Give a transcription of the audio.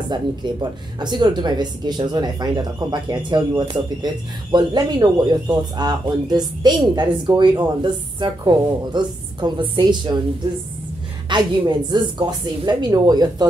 That nickname, but I'm still going to do my investigations. When I find out, I'll come back here and tell you what's up with it. But let me know what your thoughts are on this thing that is going on, this circle, this conversation, this arguments, this gossip. Let me know what your thoughts.